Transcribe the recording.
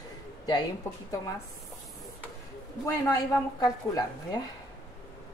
Ya ahí un poquito más. Bueno, ahí vamos calculando, ¿ya?